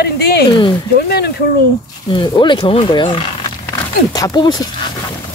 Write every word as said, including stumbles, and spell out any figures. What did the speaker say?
인데 응. 열매는 별로. 응, 원래 경한 거야. 다 뽑을 수.